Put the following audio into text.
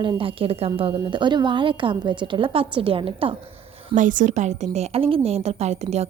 ഉണ്ടാക്കിയെടുക്കാൻ പോകുന്നത് ഒരു വാഴക്കാമ്പ് വെച്ചിട്ടുള്ള പച്ചടിയാണ് കേട്ടോ. മൈസൂർ പഴത്തിന്റെ അല്ലെങ്കിൽ നേന്ത്രപ്പഴത്തിന്റെ.